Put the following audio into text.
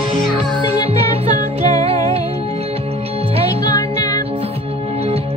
Sing and dance all day, take our naps.